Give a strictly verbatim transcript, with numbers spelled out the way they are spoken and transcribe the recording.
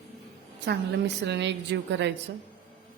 चांगलं मिश्रण एकजीव करायचं.